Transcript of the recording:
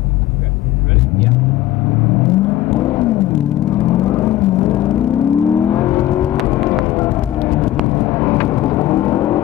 Okay, ready? Yeah.